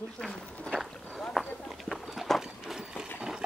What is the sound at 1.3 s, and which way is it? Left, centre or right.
Clip-clop, centre.